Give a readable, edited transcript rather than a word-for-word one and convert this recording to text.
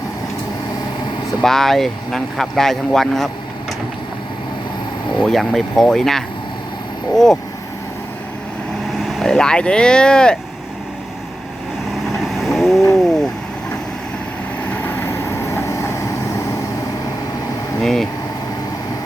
สบาย นั่งขับได้ทั้งวันครับ โอ้ ยังไม่พออีกนะ โอ้ ใส่หลายเด้ โอ้ นี่